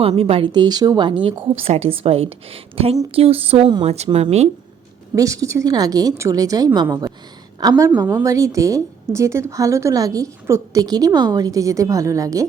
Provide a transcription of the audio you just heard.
আমি বাড়িতে এসেও বানিয়ে খুব satisfied. Thank you so much মামি। বেশ কিছুদিন আগে চলে যাই মামাবাড়ি। আমার মামা বাড়িতে যেতে ভালো তো লাগেই, প্রত্যেকেরই মামা বাড়িতে যেতে ভালো লাগে।